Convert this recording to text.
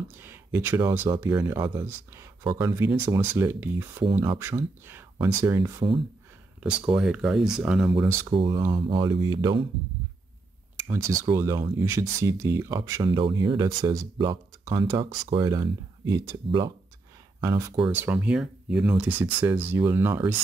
It should also appear in the others. For convenience, I'm going to select the phone option. Once you're in phone, just go ahead guys, and I'm going to scroll all the way down. Once you scroll down, you should see the option down here that says blocked contacts. Go ahead and hit blocked. And of course, from here, you notice it says you will not receive